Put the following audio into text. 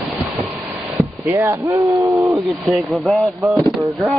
Yeah, woo, we can take my bass boat for a drive.